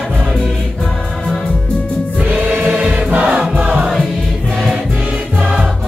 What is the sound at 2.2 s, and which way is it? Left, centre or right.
Choir, right.